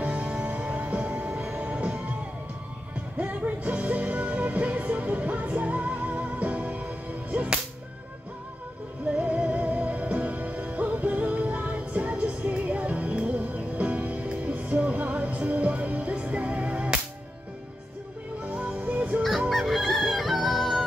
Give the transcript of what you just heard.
Every just another piece of the puzzle, just another part of the play. Oh, blue light touches the other. It's so hard to understand. Still we walk this road together.